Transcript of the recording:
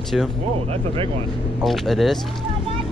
Two. Whoa, that's a big one. Oh, it is?